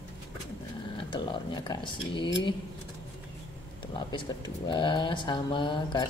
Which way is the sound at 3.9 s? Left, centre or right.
Centre.